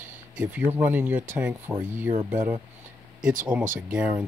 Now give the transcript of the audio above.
If you're running your tank for a year or better, it's almost a guarantee.